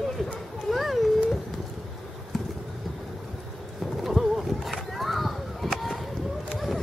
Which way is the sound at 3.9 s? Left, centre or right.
Centre.